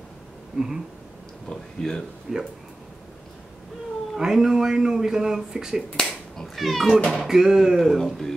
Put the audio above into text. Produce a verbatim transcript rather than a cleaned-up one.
Mm-hmm. About here. Yep. I know, I know, we're gonna fix it. Okay. Good girl. Pull out.